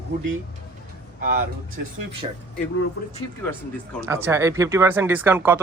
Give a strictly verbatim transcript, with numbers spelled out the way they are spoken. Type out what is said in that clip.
Hoodie আর হচ্ছে sweep shirt, এগুলোর উপরে fifty percent discount. আচ্ছা, এই fifty percent discount কত?